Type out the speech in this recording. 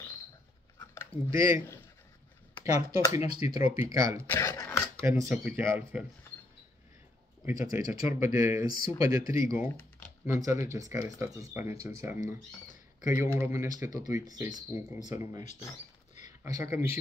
De cartofii noștri tropicali, că nu se putea altfel. Uitați aici, ciorbă de supă de trigo. Mă înțelegeți care stați în Spania ce înseamnă. Că eu în românește tot uit să-i spun cum se numește. Așa că mi și